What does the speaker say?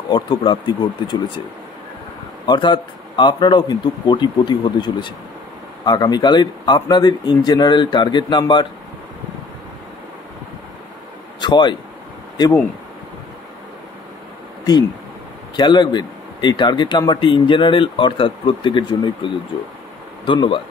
অর্থপ্রাপ্তি ঘটতে চলেছে, অর্থাৎ আপনারাও কিন্তু কোটিপতি হতে চলেছেন। আগামীকালের আপনাদের in general target number 6 এবং 3। খেয়াল রাখবেন, এই টার্গেট নাম্বারটি ইন জেনারেল অর্থাৎ প্রত্যেকের জন্যই প্রযোজ্য। ধন্যবাদ।